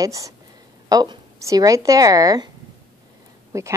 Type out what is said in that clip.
Oh, see right there, we